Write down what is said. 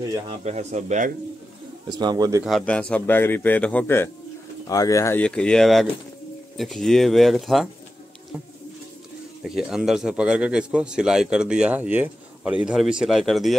यहाँ पे है सब बैग, इसमें आपको दिखाते हैं सब बैग रिपेयर होके आ गया है। एक ये बैग था, देखिए अंदर से पकड़ करके इसको सिलाई कर दिया है ये, और इधर भी सिलाई कर दिया।